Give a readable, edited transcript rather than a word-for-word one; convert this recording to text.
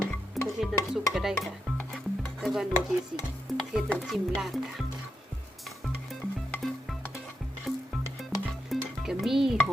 เพิ่นเฮ็ดน้ำซุปก็ได้ค่ะ แต่ว่าหนูดีสิเฮ็ดน้ำจิ้มราดค่ะ ก็มีห